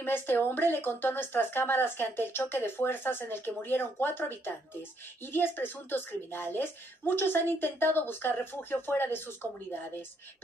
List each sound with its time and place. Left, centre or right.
0.0 s speech: left